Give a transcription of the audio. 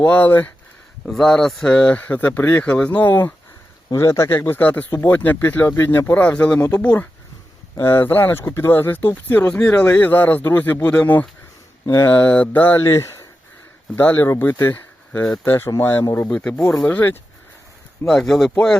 Бували. Зараз це приїхали знову. Вже так, як би сказати, суботня після обідня пора, взяли мотобур. Зраночку підвезли стовпці, розміряли і зараз, друзі, будемо далі робити те, що маємо робити. Бур лежить. Так, взяли пояс.